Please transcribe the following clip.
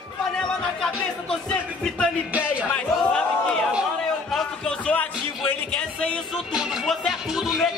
Panela na cabeça, tô sempre fritando ideia. Mas sabe que agora eu mostro que eu sou ativo. Ele quer ser isso tudo, você é tudo negativo.